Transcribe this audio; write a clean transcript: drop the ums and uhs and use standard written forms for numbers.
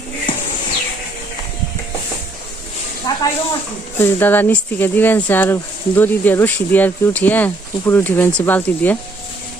তো দাদা নিচ থেকে দিবেন আর দড়ি দিয়ে রশি দিয়ে আর কি উঠিয়ে উপরে উঠিবেন বালতি দিয়ে।